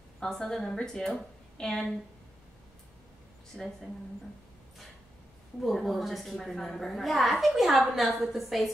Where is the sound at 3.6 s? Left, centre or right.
Centre.